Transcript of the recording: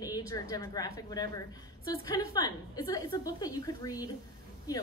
Age or demographic, whatever. So it's kind of fun. It's a book that you could read, you know,